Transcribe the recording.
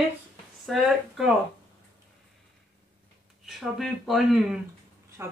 Set, go. Chubby bunny.